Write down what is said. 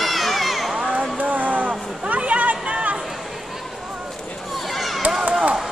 Anna! Vai, Anna! Brava!